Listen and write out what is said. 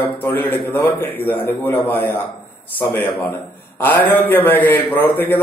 തൊഴിലെടുക്കുന്നവർക്ക് ഇത് അനുകൂലമായ സമയമാണ്. ആരോഗ്യ മേഖലയിൽ പ്രവർത്തിക്കുന്ന